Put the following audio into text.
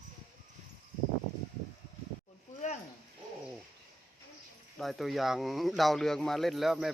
ขนเฟือง โอ้ ได้ตัวอย่างดาวเรืองมาเล่นแล้วแม่